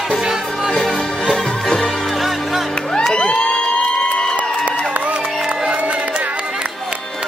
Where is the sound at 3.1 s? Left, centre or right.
Left.